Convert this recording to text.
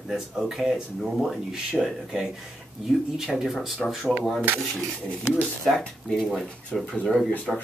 That's okay, it's normal, and you should, okay? You each have different structural alignment issues, and if you respect, meaning like sort of preserve your structural